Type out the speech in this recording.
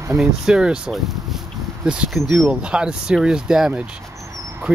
I mean, seriously, this can do a lot of serious damage.